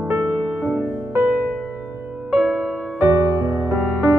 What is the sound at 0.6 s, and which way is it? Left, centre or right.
Music, right.